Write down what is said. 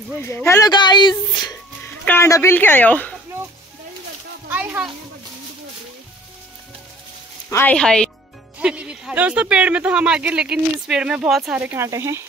Hello guys, Kanda bill क्या आयो? हाय हाय दोस्तों, पेड़ में तो हम आगे, लेकिन इस पेड़ में बहुत सारे कांटे हैं।